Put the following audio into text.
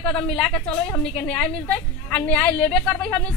कदम मिला के चलो, हमनी के न्याय मिलतै आ न्याय लेबे करबै हमनी।